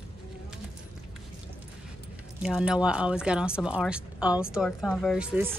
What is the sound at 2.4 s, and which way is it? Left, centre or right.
Speech, centre.